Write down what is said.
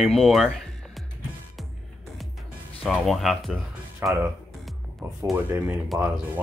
More, so I won't have to try to afford that many bottles of